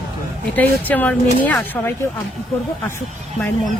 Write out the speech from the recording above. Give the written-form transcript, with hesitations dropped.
এটাই হচ্ছে আমার মেনে। আর সবাইকে করবো আসুক মায়ের মন্দির।